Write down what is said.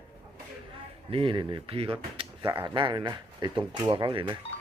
นี่นี่นี่พี่ก็สะอาดมากเลยนะไอ้ตรงครัวเขาเห็นไหม